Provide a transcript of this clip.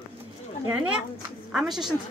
Yeɛni, amec acent.